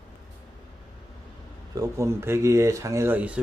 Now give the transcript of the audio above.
조금 배기에 장애가 있을.